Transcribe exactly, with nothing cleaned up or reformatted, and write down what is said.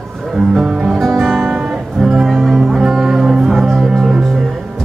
Friendly Market on Constitution.